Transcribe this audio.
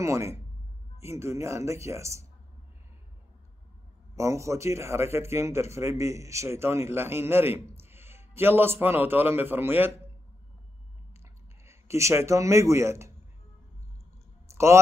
می‌مانیم. این دنیا اندکی است. با اون خاطر حرکت کنیم در فریب شیطان لعین نریم که الله سبحانه و تعالی می‌فرماید که شیطان می‌گوید.